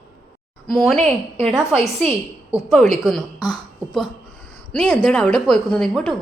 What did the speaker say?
മോനെ, എടാ ഫൈസി, ഉപ്പ വിളിക്കുന്നു. ആ ഉപ്പ, നീ എന്താടാ അവിടെ പോയിക്കുന്നത്? ഇങ്ങോട്ട്.